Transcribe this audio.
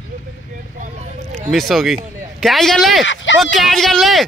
Miss हो गई। Catch कर ले, ओ कैच कर ले।